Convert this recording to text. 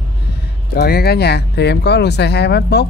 Rồi nha cả nhà, thì em có luôn size 2m1.